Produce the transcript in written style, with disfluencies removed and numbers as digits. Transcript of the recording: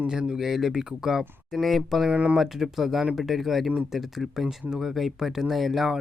Pension തുകയായി ലഭിക്കുക. ഇതിനെ പറയാനുള്ള മറ്റൊരു പ്രധാനപ്പെട്ട ഒരു കാര്യം, ഇത്തരത്തിൽ പെൻഷൻ തുക കൈപ്പറ്റുന്ന എല്ലാ